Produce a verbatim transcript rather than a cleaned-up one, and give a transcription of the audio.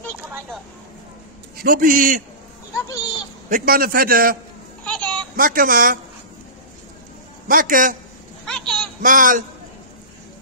Schnuppi! Schnuppi! Weg mal eine Fette! Fette! Macke mal! Macke! Macke! Mal!